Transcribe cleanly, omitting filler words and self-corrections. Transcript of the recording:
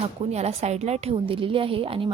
झाकून याला साईडला ठेवून दिलेली आहे आणि.